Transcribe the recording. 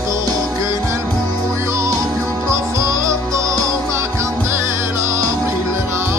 Che nel buio più profondo una candela brillerà.